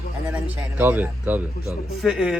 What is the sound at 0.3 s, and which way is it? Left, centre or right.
Speech, centre.